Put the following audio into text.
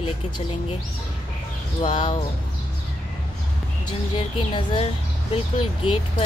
लेके चलेंगे। Wow, ginger की नज़र बिल्कुल गेट पर।